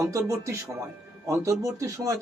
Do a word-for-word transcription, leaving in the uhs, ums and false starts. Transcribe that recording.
অন্তর্বর্তী সময় অন্তর্বর্তী সময়।